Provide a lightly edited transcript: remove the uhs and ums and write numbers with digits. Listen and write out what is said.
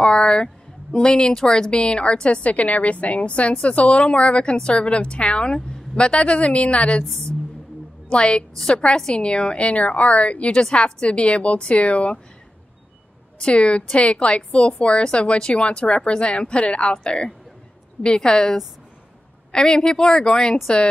Are leaning towards being artistic and everything, since it's a little more of a conservative town, but that doesn't mean that it's like suppressing you in your art. You just have to be able to take like full force of what you want to represent and put it out there, because I mean, people are going to